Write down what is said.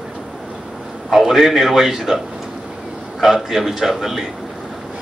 ಅವರೇ ನಿರ್ವಹಿಸಿದ ಖಾತೆಯ ವಿಚಾರದಲ್ಲಿ.